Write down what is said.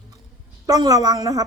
ต้องระวังนะคะ